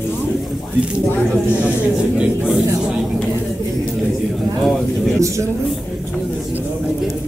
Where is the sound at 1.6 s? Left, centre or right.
Centre.